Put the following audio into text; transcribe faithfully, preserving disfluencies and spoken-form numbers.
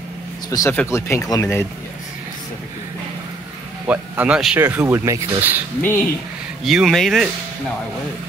Specifically pink lemonade. Yes, specifically pink. What? I'm not sure who would make this. Me! You made it? No, I would.